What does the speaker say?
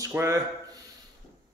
Square.